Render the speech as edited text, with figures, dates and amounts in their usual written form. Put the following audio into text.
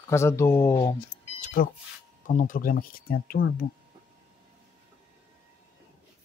Por causa do... Deixa eu pôr num programa aqui que tenha turbo.